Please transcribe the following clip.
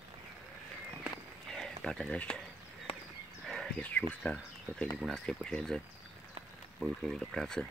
Pada deszcz. Jest 6, do tej 12 posiedzę, bo jutro już do pracy.